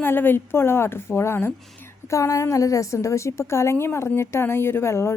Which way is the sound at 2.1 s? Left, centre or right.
Left.